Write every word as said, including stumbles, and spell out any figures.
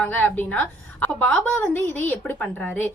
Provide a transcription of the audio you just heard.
அப்படின்னா, அப்ப பாபா வந்து இதை எப்படி பண்றாரு?